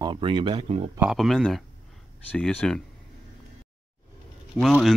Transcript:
I'll bring you back and we'll pop them in there. See you soon. Well, and